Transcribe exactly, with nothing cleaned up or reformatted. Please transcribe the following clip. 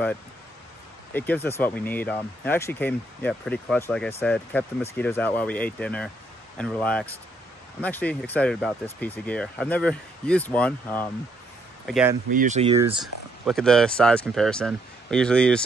But it gives us what we need. Um, it actually came, yeah, pretty clutch, like I said. Kept the mosquitoes out while we ate dinner and relaxed. I'm actually excited about this piece of gear. I've never used one. Um, again, we usually use, look at the size comparison. We usually use